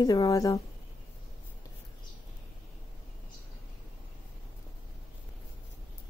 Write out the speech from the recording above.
Either.